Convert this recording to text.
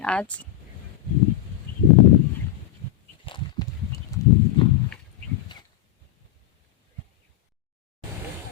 आज.